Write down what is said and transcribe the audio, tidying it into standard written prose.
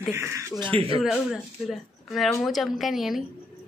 देख, उरा, उरा, उरा, उरा। मेरा मुंह चमका नहीं है, नहीं?